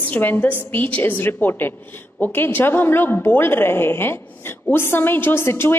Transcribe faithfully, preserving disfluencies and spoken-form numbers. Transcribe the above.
When the speech is reported. Okay, जब हम लोग बोल रहे हैं उस समय जो सिचुएशन।